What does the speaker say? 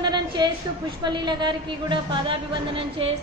చేస్తూ పుష్పలీల గారికి కూడా పాదాభివందనం చేస్తూ.